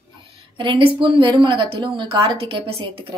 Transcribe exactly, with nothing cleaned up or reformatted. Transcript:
ரெண்டு ஸ்பூன் வெறும் மிளகாத்தூள் உங்கள் காரத்துக்கேற்ப சேர்த்துக்கிறேன்.